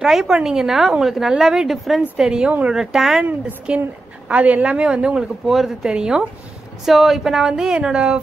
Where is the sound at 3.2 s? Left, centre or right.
Centre.